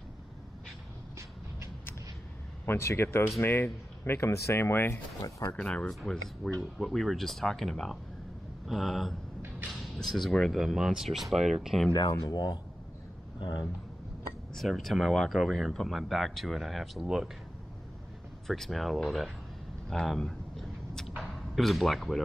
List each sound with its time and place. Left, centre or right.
2.6 s speech: left
5.2 s speech: left
5.6 s speech: centre
5.9 s speech: centre
12.1 s speech: left
14.5 s speech: centre
18.5 s speech: centre
19.9 s a sound: centre
21.2 s speech: centre